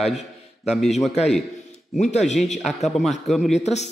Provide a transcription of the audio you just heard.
da mesma cair. Muita gente acaba marcando letra